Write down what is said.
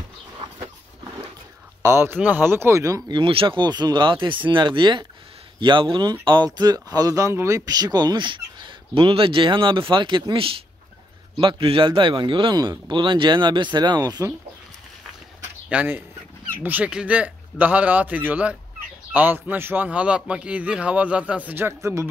Altına halı koydum. Yumuşak olsun, rahat etsinler diye. Yavrunun altı halıdan dolayı pişik olmuş. Bunu da Ceyhan abi fark etmiş. Bak düzeldi hayvan, görüyor musun? Buradan Ceyhan abiye selam olsun. Yani bu şekilde daha rahat ediyorlar. Altına şu an halı atmak iyidir. Hava zaten sıcaktı. Bu